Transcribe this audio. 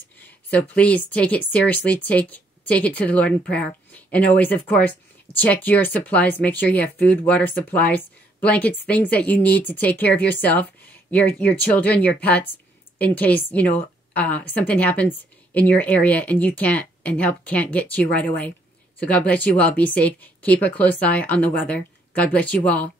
So please take it seriously. Take it to the Lord in prayer. And always, of course, check your supplies. Make sure you have food, water supplies, blankets, things that you need to take care of yourself, your children, your pets, in case, something happens in your area and you can't, and help can't get to you right away. So God bless you all. Be safe. Keep a close eye on the weather. God bless you all.